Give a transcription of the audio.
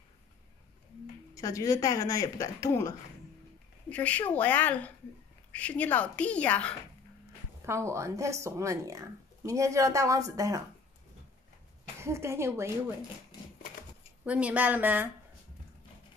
小橘子戴个那也不敢动了。你说是我呀，是你老弟呀。胖虎，你太怂了你啊！明天就让大王子带上，赶紧闻一闻，闻明白了没？